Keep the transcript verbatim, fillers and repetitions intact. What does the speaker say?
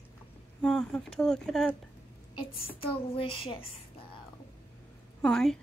I'll have to look it up. It's delicious, though. Why?